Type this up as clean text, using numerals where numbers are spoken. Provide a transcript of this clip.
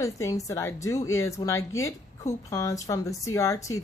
The things that I do is when I get coupons from the CRT,